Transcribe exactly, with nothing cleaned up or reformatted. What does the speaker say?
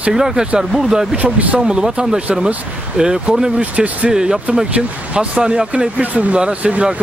Sevgili arkadaşlar, burada birçok İstanbullu vatandaşlarımız e, koronavirüs testi yaptırmak için hastaneye akın etmiş durumdalar sevgili arkadaşlar.